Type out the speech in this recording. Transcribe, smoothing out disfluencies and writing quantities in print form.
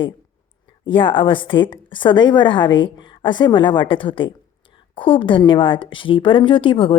या अवस्थेत सदैव राहावे असे मला वाटत होते. खूप धन्यवाद. श्री परमज्योती भगवत.